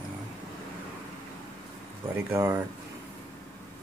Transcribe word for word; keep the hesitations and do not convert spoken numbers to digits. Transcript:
Bodyguard.